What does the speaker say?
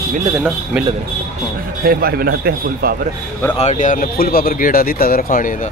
मिल देना, मिल देना। ये भाई बनाते हैं फुल पावर और RTR ने फुल पावर गेड़ा दिता खाने दा।